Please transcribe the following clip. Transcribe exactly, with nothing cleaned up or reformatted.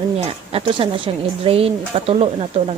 Unya ato sa na siyang i-drain, ipatulo na to lang.